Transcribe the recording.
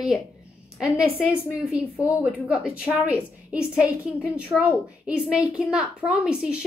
And this is moving forward. We've got the Chariot. He's taking control. He's making that promise. He's